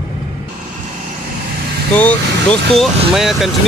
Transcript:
तो दोस्तों मैं कंटिन्यू।